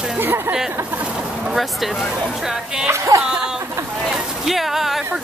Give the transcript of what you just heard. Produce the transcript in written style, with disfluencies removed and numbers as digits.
And get arrested. Tracking. Yeah, I forgot.